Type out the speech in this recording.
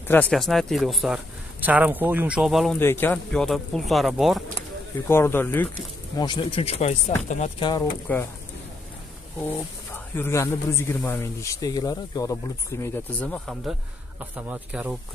Kraskasini aytdik, do'stlar. Charm yumshoq balonda ekan. Bu yoqda pultlari bor. Yuqorida lyuk, mashina 3-pozitsiya, avtomat korobka. Xo'p, yurganda 120 ming deyishdi egalari. Bu yoqda Bluetooth media tizimi hamda avtomat korobka.